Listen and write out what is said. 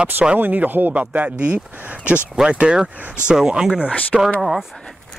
So I only need a hole about that deep, just right there. So I'm gonna start off.